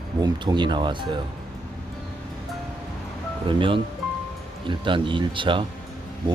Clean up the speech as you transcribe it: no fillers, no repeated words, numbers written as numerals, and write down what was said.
몸통이 나왔어요. 그러면 일단 1차.